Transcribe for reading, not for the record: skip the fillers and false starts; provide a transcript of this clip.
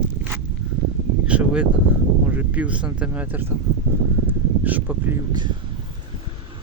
Якщо видно, може, пів сантиметр там шпаклівки.